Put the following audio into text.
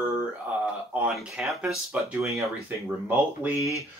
On campus, but doing everything remotely.